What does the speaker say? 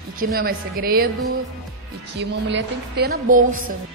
E que não é mais segredo e que uma mulher tem que ter na bolsa.